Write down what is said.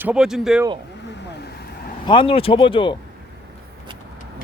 접어진대요. 반으로 접어져.